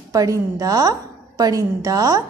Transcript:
परिंदा, परिंदा।